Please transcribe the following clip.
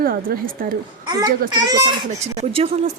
అధిరోహిస్తారు. ఉద్యోగస్తులకు తమకు నచ్చిన ఉద్యోగంలో.